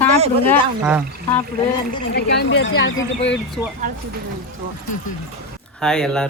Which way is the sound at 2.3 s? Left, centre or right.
Left.